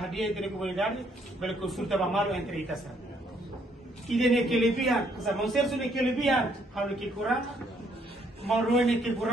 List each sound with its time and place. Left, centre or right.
0.0 s a man's voice: centre
4.1 s a man's voice: centre
8.5 s a man's voice: centre